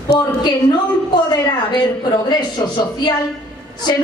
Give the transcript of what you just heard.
Porque non poderá haber progreso social se.